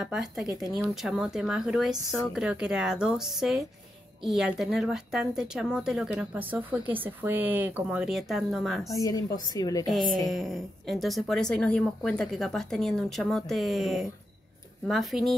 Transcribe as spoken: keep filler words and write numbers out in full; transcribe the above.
Pasta que tenía un chamote más grueso, sí. Creo que era doce, y al tener bastante chamote lo que nos pasó fue que se fue como agrietando más. Ay, era imposible casi. Eh, entonces por eso ahí nos dimos cuenta que capaz teniendo un chamote más finito,